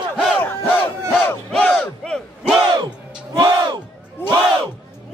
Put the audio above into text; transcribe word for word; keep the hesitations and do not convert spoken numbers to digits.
Uou! Uou! Uou!